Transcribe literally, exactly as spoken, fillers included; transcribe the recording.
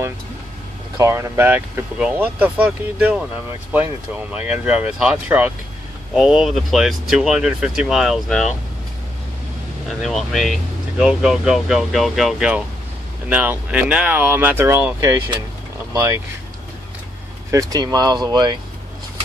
The car in the back, people going, what the fuck are you doing? I'm explaining to them, I gotta drive this hot truck all over the place, two hundred fifty miles now. And they want me to go, go, go, go, go, go, go. And now, and now I'm at the wrong location. I'm like fifteen miles away.